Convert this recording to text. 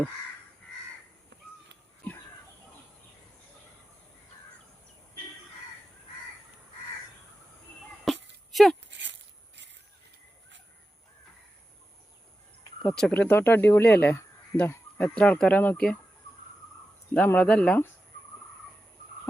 ശ്ശേ. പച്ചക്കറി തോട്ടം അടിപൊളിയല്ലേ? ഇതാ എത്ര ആൾക്കാരാ നോക്കിയേ. ഇത് നമ്മളതല്ല.